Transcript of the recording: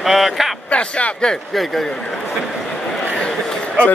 Cop. Yes. Cop. Good.